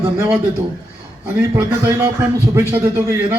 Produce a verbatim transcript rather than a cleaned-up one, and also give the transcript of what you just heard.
धन्यवाद देतो आणि प्रज्ञाताईला पण शुभेच्छा देतो की येणार.